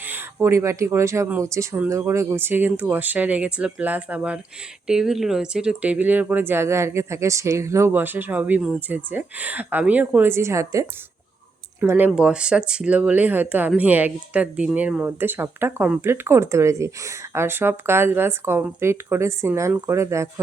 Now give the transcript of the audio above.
পরিপাটি করে সব মুছে সুন্দর করে গুছিয়ে কিন্তু বর্ষায় রেখেছিলো। প্লাস আবার টেবিল রয়েছে, তো টেবিলের উপরে যা যা আর কি থাকে সেইগুলোও বসে সবই মুছেছে, আমিও করেছি সাথে। মানে বর্ষা ছিল বলেই হয়তো আমি একটা দিনের মধ্যে সবটা কমপ্লিট করতে পেরেছি। আর সব কাজ বাজ কমপ্লিট করে স্নান করে দেখো।